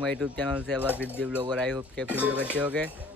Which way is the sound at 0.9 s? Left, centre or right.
Centre.